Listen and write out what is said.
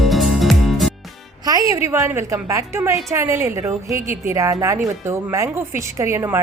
Hi everyone, welcome back to my channel. ಎಲ್ಲರೂ ಹೇಗಿದ್ದೀರಾ? ನಾನಿವತ್ತು ಮ್ಯಾಂಗೋ ಫಿಶ್ ಕರಿಯನ್ನು.